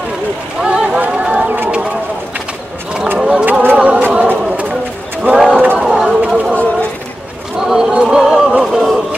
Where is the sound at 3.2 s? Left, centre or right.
Right.